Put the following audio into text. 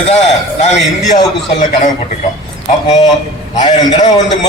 தான் நாங்க இந்தியாவுக்கு சொல்ல கடமைப்பட்டிருக்கோம். அப்போ 1000 தடவை வந்து.